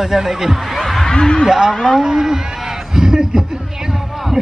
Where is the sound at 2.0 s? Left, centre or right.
Centre.